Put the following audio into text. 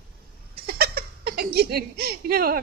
Ginawa.